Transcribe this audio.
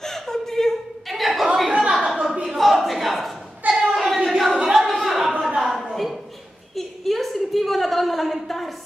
Oddio! E mi ha colpito! Ho provato a colpirlo. Forte, cazzo! Tenevo gli occhi chiusi, non riuscivo a guardarlo. Io sentivo la donna lamentarsi.